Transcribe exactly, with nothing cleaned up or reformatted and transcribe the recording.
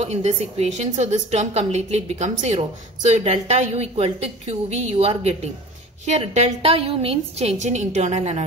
In this equation, so this term completely becomes zero. So delta U equal to Q V you are getting. Here delta U means change in internal energy.